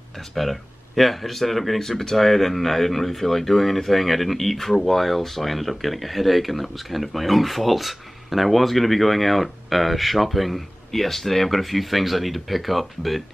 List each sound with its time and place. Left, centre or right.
0.3 s speech: centre
1.8 s speech: centre